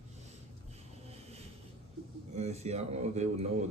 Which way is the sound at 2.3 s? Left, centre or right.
Right.